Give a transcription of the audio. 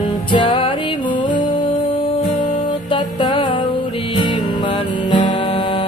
Mencarimu tak tahu di mana.